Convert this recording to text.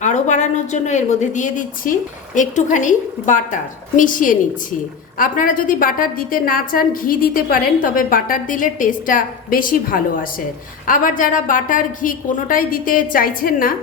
আরও বাড়ানোর জন্য এর মধ্যে দিয়ে দিচ্ছি একটুখানি বাটার, মিশিয়ে নিচ্ছি। আপনারা যদি বাটার দিতে না চান ঘি দিতে পারেন, তবে বাটার দিলে টেস্টটা বেশি ভালো আসে। আবার যারা বাটার ঘি কোনোটাই দিতে চাইছেন না,